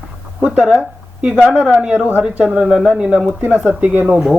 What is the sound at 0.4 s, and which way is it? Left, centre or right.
Speech, right.